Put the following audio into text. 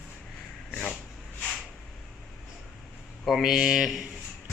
นะครับ ก็มี